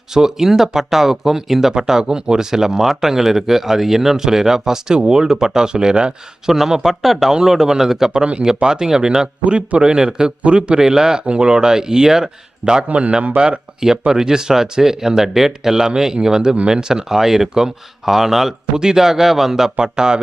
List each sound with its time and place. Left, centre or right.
0.1 s speech: centre
6.5 s speech: centre
8.2 s a man's voice: right
10.8 s a man's voice: centre
19.8 s speech: centre